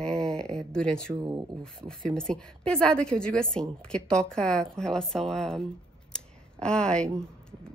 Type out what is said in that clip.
Durante o filme, assim. Pesada que eu digo assim, porque toca com relação a... Ai...